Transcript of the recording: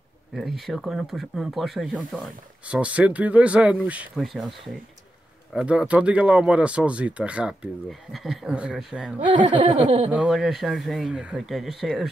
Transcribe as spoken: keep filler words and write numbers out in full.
Isso é que eu não, não posso adiantar. São cento e dois anos. Pois eu sei. Então diga lá uma oraçãozita, rápido. Oração. Uma oraçãozinha, coitada. Eu